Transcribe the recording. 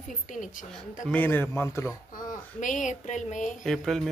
15 ఇచ్చింది అంత. మే మంత్లో. May, April, May. April, May.